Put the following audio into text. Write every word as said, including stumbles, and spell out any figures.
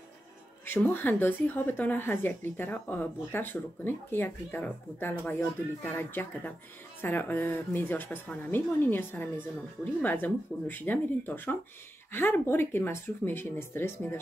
شما اندازه آبتان از یک لیتر بوتل شروع کنید که یک لیتر بوتل و یا دو لیتر جک در سر میز آشپزخانه می‌مانین یا سر میز نانخوری و از امون خور نوشیده می‌رین تا شام. هر باری که مصروف می‌شین، استرس.